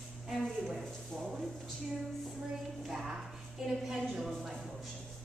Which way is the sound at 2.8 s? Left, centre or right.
Centre.